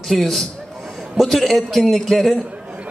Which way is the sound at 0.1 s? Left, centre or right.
Centre.